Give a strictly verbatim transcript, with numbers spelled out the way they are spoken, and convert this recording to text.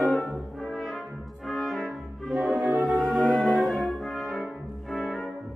(no speech)